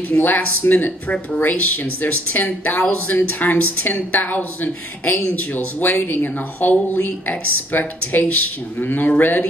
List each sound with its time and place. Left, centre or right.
0.1 s speech: centre
0.6 s a woman's voice: left